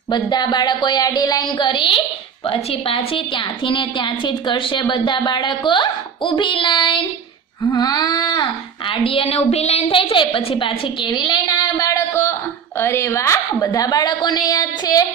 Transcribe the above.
બધા બાળકોએ આડી લાઈન કરી, પછી પાછી ત્યાંથી ને ત્યાંથી જ કરશે બધા બાળકો ઊભી લાઈન. હા, આડી અને ઊભી લાઈન થઈ જાય પછી પાછી કેવી લાઈન આવે બાળકો? અરે વાહ, બધા બાળકોને યાદ છે.